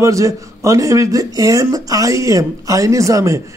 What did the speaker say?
છે. અને એવી રીતે NIM, આઈની સામે.